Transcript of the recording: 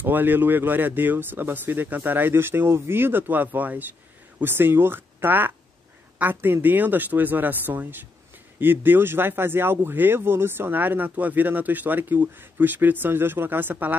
Oh, aleluia, glória a Deus. Labassui decantará. E Deus tem ouvido a tua voz. O Senhor está atendendo as tuas orações. E Deus vai fazer algo revolucionário na tua vida, na tua história, que o Espírito Santo de Deus colocava essa palavra.